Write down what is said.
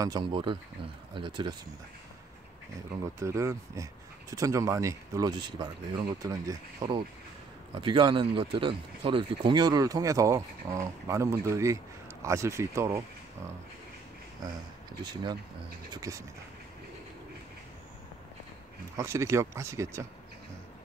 정보를 알려드렸습니다. 이런 것들은 추천 좀 많이 눌러주시기 바랍니다. 이런 것들은 이제 서로 비교하는 것들은 서로 이렇게 공유를 통해서 많은 분들이 아실 수 있도록 해주시면 좋겠습니다. 확실히 기억하시겠죠?